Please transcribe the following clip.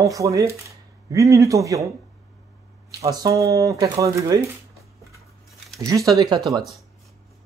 Enfourner 8 minutes environ à 180 degrés, juste avec la tomate.